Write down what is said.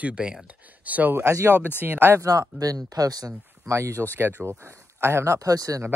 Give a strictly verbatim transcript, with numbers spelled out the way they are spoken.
Banned. So as y'all have been seeing, I have not been posting my usual schedule. I have not posted in about